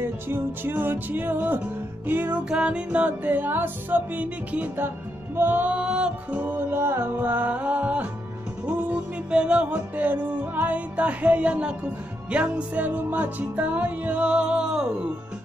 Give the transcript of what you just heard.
チューチューチューイルカに乗って遊びに来た僕らは海辺のホテル空いた部屋なくギャンセル街だよ。